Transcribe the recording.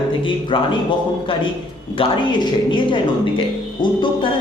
থেকেই প্রাণী বহনকারী গাড়ি এসে নিয়ে যায় নন্দীকে। উদ্যোক্তারা।